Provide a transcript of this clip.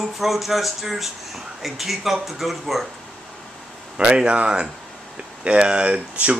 Protestors, and keep up the good work. Right on. Should